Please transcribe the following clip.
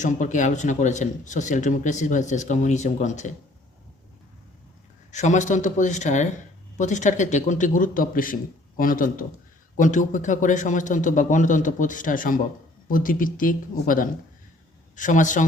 সম্পর্কে আলোচনা করেছেন social democracy versus communism গ্রন্থে। সমাজতন্ত্র প্রতিষ্ঠার ক্ষেত্রে কোনটি গুরুত্ব অপরিসীম? গণতন্ত্র। কোনটি উপেক্ষা করে সমাজতন্ত্র বা গণতন্ত্র প্রতিষ্ঠা সম্ভব? বুদ্ধিবৃত্তিক উপাদান। সমাজ।